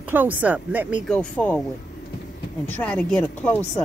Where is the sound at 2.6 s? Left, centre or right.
Centre.